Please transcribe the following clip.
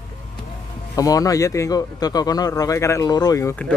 Omono ya engko teko kono rokoke karek loro iku gendut.